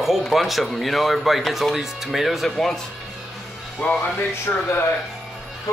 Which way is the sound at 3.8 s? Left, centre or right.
Centre.